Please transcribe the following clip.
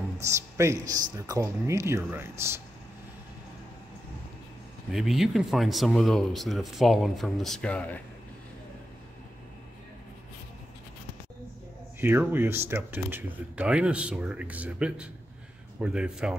Space. They're called meteorites. Maybe you can find some of those that have fallen from the sky. Here we have stepped into the dinosaur exhibit where they found